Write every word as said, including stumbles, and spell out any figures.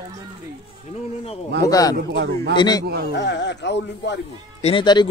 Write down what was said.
Bukan. Ini ini tadi.